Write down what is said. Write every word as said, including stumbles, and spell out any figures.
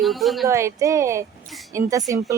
యూట్యూబ్లో అయితే ఇంత సింపుల్.